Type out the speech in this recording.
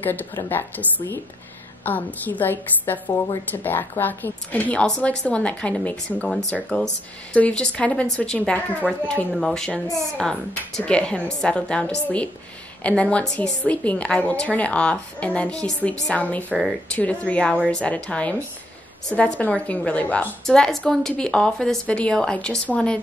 Good to put him back to sleep. He likes the forward to back rocking, and he also likes the one that kind of makes him go in circles. So we've just kind of been switching back and forth between the motions to get him settled down to sleep. And then once he's sleeping, I will turn it off, and then he sleeps soundly for 2 to 3 hours at a time. So that's been working really well. So that is going to be all for this video. I just wanted